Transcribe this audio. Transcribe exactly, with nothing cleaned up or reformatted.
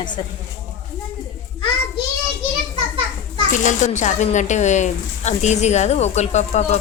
సరే, పిల్లలతో షాపింగ్ అంటే అంత ఈజీ కాదు. ఒకరు పప్ప.